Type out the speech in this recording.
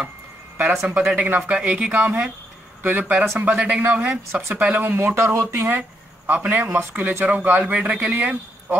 Parasympathetic nerve का एक ही काम है। तो जो पैरासिम्पैथेटिक नर्व है, सबसे पहले वो मोटर होती है अपने musculature of gall bladder के लिए। और